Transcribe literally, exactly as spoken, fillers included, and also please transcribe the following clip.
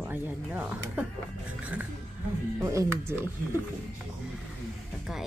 Ayan na. O M G. Kakain.